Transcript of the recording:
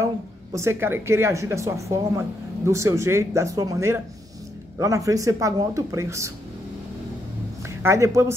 Você querer agir da sua forma, do seu jeito, da sua maneira, lá na frente você paga um alto preço. Aí depois